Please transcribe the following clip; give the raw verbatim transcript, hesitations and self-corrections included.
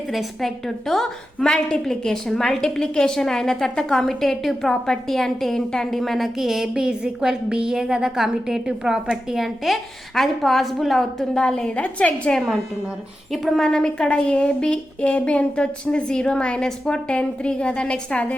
Respect to multiplication. Multiplication అయిన తర్వాత commutative property అంటే ఏంటండి మనకి? A B is equal B A కదా కమ్యూటేటివ్ ప్రాపర్టీ అంటే. అది పాసిబుల్ అవుతుందా లేదా చెక్ చేయమంటున్నారు. ఇప్పుడు మనం ఇక్కడ ఏబి ఏబి ఎంత వచ్చింది? Zero minus four ten three కదా. నెక్స్ట్ అదే.